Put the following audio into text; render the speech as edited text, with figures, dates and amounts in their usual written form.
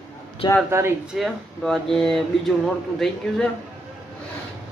4 તારીખ છે, તો આજે બીજું નોરતું થઈ ગયું છે.